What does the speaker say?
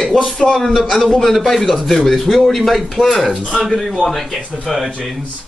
What's Flana and the woman and the baby got to do with this? We already made plans. I'm going to be one that gets the virgins.